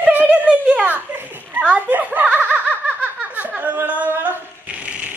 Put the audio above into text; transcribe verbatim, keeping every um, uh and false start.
പേടിയൊന്നുമില്ല. അത്. വേണം, വേണം.